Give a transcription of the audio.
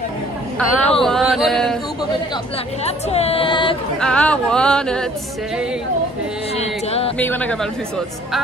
I wanna Uber, but got black hat tag. I wanna take it. Me when I go Madame Tussauds.